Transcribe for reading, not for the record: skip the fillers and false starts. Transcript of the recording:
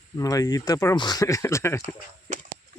നമ്മളെ ഈത്തപ്പഴം പോലെ അല്ലേ?